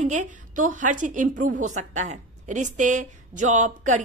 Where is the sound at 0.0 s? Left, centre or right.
Right.